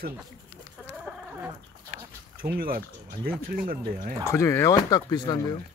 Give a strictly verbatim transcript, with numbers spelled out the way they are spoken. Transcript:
종류가 완전히 틀린 건데요. 그죠? 애완닭 비슷한데요. 네.